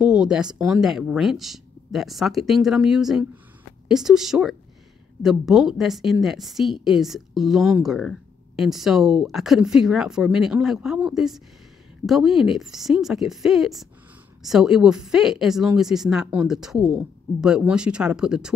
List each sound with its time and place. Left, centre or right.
0.0 s a woman's voice: centre